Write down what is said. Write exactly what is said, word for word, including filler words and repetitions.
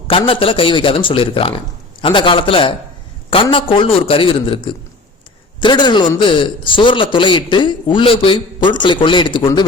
கன்னத்தில் கை வைக்காதுன்னு சொல்லியிருக்கிறாங்க. அந்த காலத்தில் கன்னக்கோல்னு ஒரு கருவி இருந்திருக்கு. திருடர்கள் வந்து சுவரில் துளையிட்டு உள்ளே போய் பொருட்களை கொள்ளையடித்து கொண்டு.